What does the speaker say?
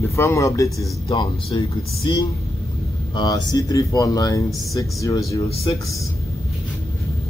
The firmware update is done, so you could see C3496006.